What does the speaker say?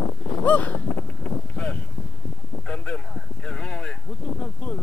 Саш, тандем тяжелый. Вот ту консоль.